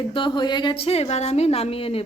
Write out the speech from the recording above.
সেদ্ধ হয়ে গেছে, এবার আমি নামিয়ে নেব।